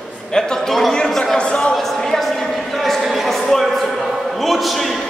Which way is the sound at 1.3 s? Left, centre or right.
Centre.